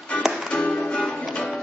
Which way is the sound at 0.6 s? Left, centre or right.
Left.